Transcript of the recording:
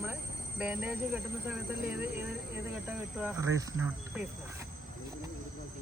നമ്മൾ ബാൻഡേജ് കെട്ടുന്ന സമയത്തല്ലേ ഏത് ഏത് ഏത് കെട്ടാ കെട്ടുക? Reef not. Reef.